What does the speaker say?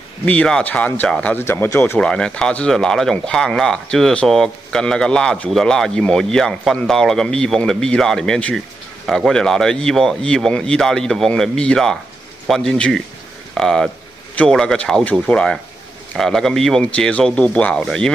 蜜蜡掺假它是怎么做出来呢？它是拿那种矿蜡，就是说跟那个蜡烛的蜡一模一样，放到那个蜜蜂的蜜蜡里面去，啊，或者拿那意大利的蜂的蜜蜡放进去，啊，做那个巢储出来，啊，那个蜜蜂接受度不好的，因为。